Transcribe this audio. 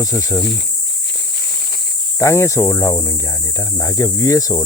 버섯은 땅에서 올라오는 게 아니라 낙엽 위에서.